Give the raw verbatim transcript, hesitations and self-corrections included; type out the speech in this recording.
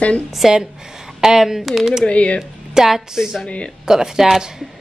Scent. Scent. Um, Yeah, you're not gonna eat it. Dad. Please don't eat it. Got that for Dad.